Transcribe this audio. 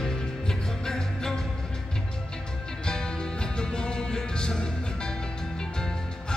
They come and go like the morning sun.